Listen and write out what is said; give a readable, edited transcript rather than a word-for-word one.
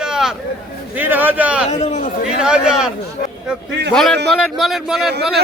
3000, 3000। বলেন বলেন বলেন বলেন বলেন।